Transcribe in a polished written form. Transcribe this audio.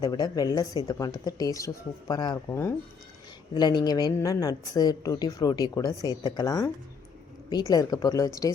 விட வெல்லம் சேர்த்து பண்ணுறது டேஸ்ட்டு சூப்பராக இருக்கும். இதில் நீங்கள் வேணும்னா நட்ஸு, டூட்டி ஃப்ரூட்டி கூட சேர்த்துக்கலாம். வீட்டில் இருக்க பொருளை வச்சுட்டு.